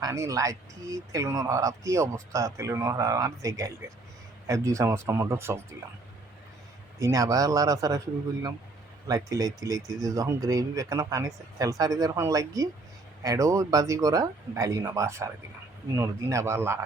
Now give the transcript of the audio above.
Funny লাইতি তেলনর হরাত কি অবস্থা, তেলনর হরাত যে গাইলের। 2 চামচ টমেটো সস দিলাম। দিনে আবার লাড়াচাড়া শুরু গরিলাম। লাইতে লাইতে লাইতে যে যখন গ্রেভি বেক্কানা ফানি তেল ছাড়ি দের ফান লাইগ্যে, এডেও বাজি গরা ডাইল ইন আবার ছাড়ি দিলাম। ইনর দিন আবার লাড়া।